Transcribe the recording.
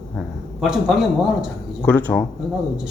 예. 발전 발견 못 하잖아요. 그죠? 그렇죠. 그래서 나도 이제.